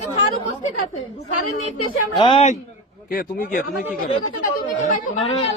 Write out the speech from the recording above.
Sir উপস্থিত আছে, স্যারের নির্দেশে আমরা। এই কে তুমি? কে তুমি? কি করো? তুমি।